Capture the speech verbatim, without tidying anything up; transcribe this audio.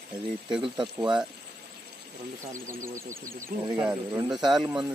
అది తెగులు తక్కువ. రెండు సార్లు మందు కొడితే వచ్చే దుబ్బు అది కాదు, రెండు సార్లు మందు.